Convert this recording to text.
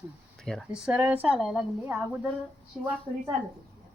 फेरा. ती सरळ चालायला लागली. अगोदर शी वाकडी चालत होती.